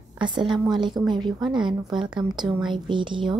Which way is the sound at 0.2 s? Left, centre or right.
Centre.